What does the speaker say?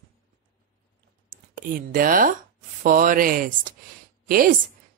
In the forest. Yes.